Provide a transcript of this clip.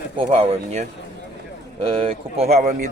Kupowałem, nie? Kupowałem.